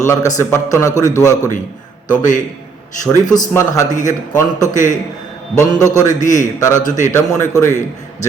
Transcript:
আল্লাহর কাছে প্রার্থনা করি, দোয়া করি। তবে শরীফ উসমান হাদির কণ্ঠকে বন্ধ করে দিয়ে তারা যদি এটা মনে করে যে